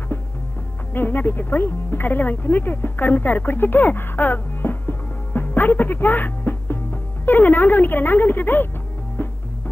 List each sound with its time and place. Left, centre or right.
0.9 s speech: left
9.2 s music: left